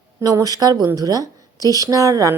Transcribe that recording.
নমস্কার বন্ধুরা, তৃষ্ণার রান্না।